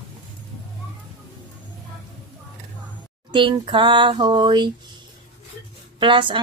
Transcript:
Ting kahoy. Plus ang